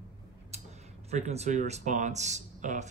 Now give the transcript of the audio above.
Frequency response.